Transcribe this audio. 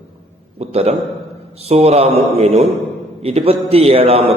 ഉത്തരം സൂറ മുഅ്മിനൂൻ 27-ാം.